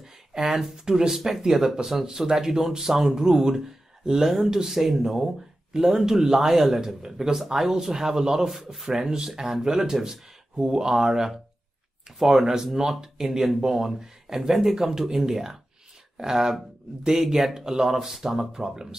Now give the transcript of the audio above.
And to respect the other person so that you don't sound rude, learn to say no, learn to lie a little bit. Because I also have a lot of friends and relatives who are foreigners, not Indian born. And when they come to India, they get a lot of stomach problems.